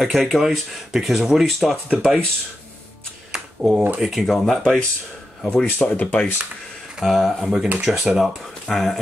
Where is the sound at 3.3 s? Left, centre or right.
Centre.